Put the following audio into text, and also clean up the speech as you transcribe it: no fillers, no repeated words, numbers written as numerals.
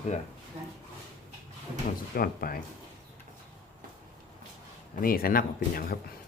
เกลือ สักจ้อนไป อันนี้ใส่นักเป็นอย่างครับ